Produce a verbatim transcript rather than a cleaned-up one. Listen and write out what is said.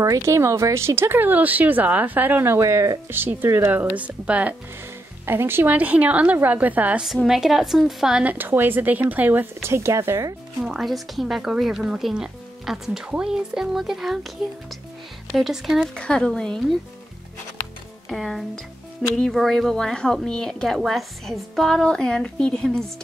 Rory came over. She took her little shoes off. I don't know where she threw those, but I think she wanted to hang out on the rug with us. We might get out some fun toys that they can play with together. Well, I just came back over here from looking at some toys, and look at how cute. They're just kind of cuddling. And maybe Rory will want to help me get Wes his bottle and feed him his